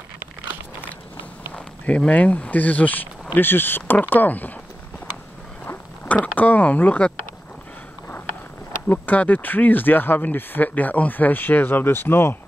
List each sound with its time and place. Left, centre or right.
1.5 s speech: centre
6.0 s speech: left
8.8 s speech: left